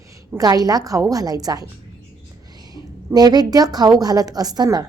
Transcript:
गाईला खाऊ घालायचा आहे. नैवेद्य खाऊ घालत असताना.